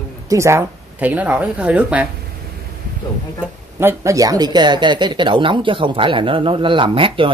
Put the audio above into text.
Chứ sao? Thì nó nổi cái hơi nước mà. Nó giảm đi cái độ nóng chứ không phải là nó làm mát cho.